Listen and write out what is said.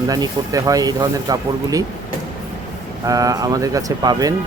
আমদানি করতে হয়। এই ধরনের কাপড়গুলি আমাদের কাছে পাবেন।